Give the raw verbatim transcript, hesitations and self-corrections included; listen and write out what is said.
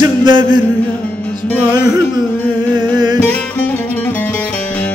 De bir rüyamız vardı.